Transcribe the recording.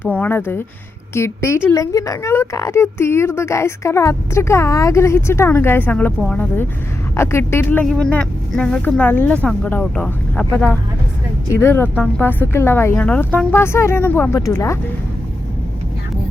പോണത്. കിട്ടിയിട്ടില്ലെങ്കിൽ ഞങ്ങൾ കാര്യം തീർന്നു ഗൈസ്. കാരണം അത്രയ്ക്ക് ആഗ്രഹിച്ചിട്ടാണ് ഗൈസ് ഞങ്ങൾ പോണത്. അത് കിട്ടിയിട്ടില്ലെങ്കിൽ പിന്നെ ഞങ്ങൾക്ക് നല്ല സങ്കടം കേട്ടോ. അപ്പോൾ ദാ ഇത് റൊത്താങ് പാസ്ക്കുള്ള വഴിയാണ്. റൊത്താങ് പാസ് വരെയൊന്നും പോകാൻ പറ്റൂല.